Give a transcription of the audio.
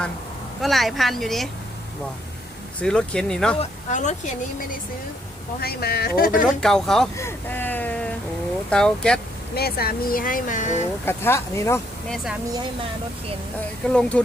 ก็หลายพันอยู่ดิ บ่ซื้อรถเข็นนี่เนาะ เอารถเข็นนี้ไม่ได้ซื้อเขาให้มา โอ้เป็นรถเก่าเขา เออ โอ้เตาแก๊ส แม่สามีให้มา โอ้กระทะนี่เนาะ แม่สามีให้มารถเข็น เออก็ลงทุน